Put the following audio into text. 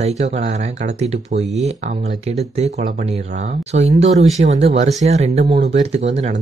Psycho கலாரன் கடத்திட்டு போய் அவங்கள கெடுத்து கொலை பண்ணிடுறான். ஸோ இந்த ஒரு விஷயம் வந்து வரிசையாக 2-3 பேர்த்துக்கு வந்து நடந்து.